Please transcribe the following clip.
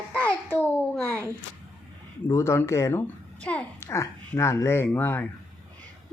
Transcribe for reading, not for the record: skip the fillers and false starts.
ใต้ตูไง ดูตอนแก่เนาะ ใช่ อ่ะน่านแรงมาก